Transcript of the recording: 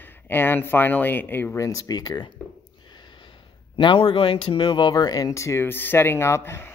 And finally, a rinse beaker. Now we're going to move over into setting up.